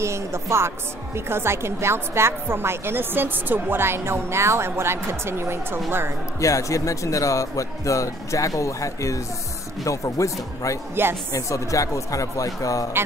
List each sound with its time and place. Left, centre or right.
0.0 s a woman's voice: right
6.4 s speech: left